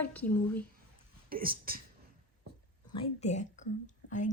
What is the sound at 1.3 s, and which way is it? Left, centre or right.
Speech, right.